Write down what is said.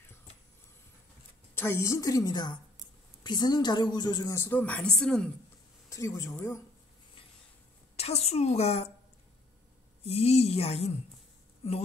자, 이진트리입니다. 비선형 자료구조 중에서도 많이 쓰는 트리 구조고요. 차수가 2 이하인.